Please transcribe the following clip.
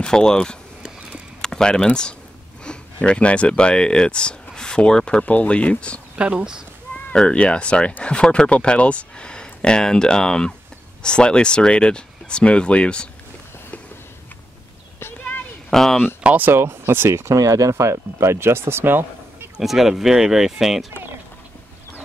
Full of vitamins. You recognize it by its four purple leaves. Petals. Or yeah, sorry, four purple petals and slightly serrated, smooth leaves. Also, let's see, can we identify it by just the smell? It's got a very, very faint.